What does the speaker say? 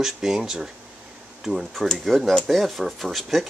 Bush beans are doing pretty good. Not bad for a first pick.